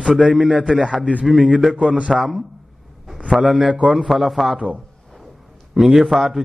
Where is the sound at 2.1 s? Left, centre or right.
Centre.